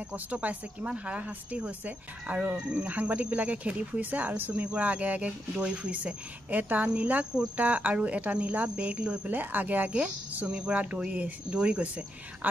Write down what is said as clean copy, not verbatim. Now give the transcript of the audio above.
কষ্ট পাইছে, কিমান হাৰাশাস্তি হৈছে আৰু সাংবাদিকবিলাকে খেদি ফুৰিছে আৰু চুমি বৰা আগে আগে দৌৰি ফুৰিছে। এটা নীলা কুৰ্তা আৰু এটা নীলা বেগ লৈ পেলাই আগে আগে চুমি বৰা দৌৰি দৌৰি গৈছে।